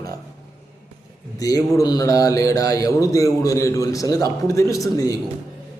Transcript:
దేవుడున్నాడా లేడా, ఎవడు దేవుడు అనేటువంటి సంగతి అప్పుడు తెలుస్తుంది నీకు.